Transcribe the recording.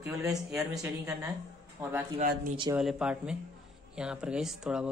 केवल guys hair में shading करना है और बाकी बात नीचे वाले पार्ट में यहाँ पर गाइस थोड़ा बहुत।